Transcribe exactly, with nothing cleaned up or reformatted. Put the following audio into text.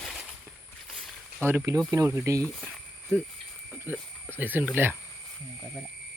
ആ ഒരു പിലോപ്പിനെ കിട്ടി. ഇത് സൈസ് ഉണ്ടല്ലേ? കുഴപ്പമില്ല.